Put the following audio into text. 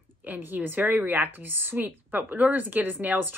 And he was very reactive. He's sweet, but in order to get his nails